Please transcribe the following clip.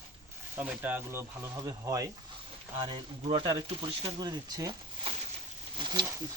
টমেটোগুলো ভালোভাবে হয়। আর এর গোড়াটা আর একটু পরিষ্কার করে দিচ্ছি।